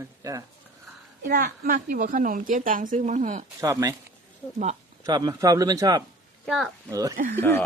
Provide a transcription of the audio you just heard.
จ้า อีละมักอยู่บ่ขนมเจ๊ตังซื้อมาเหอะ ชอบไหม บ่ ชอบไหมชอบหรือไม่ชอบ ชอบ เออชอบ